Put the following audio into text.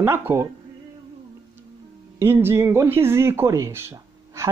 Ko ingingo ntizikoresha.